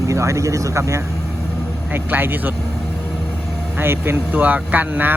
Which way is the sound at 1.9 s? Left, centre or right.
Right.